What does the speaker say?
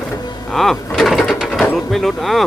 เอา หลุดไม่หลุดเอา